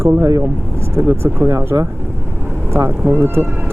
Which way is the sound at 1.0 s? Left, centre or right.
Right.